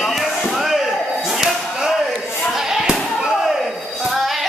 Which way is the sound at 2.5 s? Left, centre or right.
Centre.